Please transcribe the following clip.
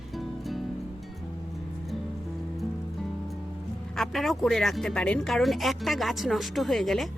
আপনারাও করে রাখতে পারেন, কারণ একটা গাছ নষ্ট হয়ে গেলে।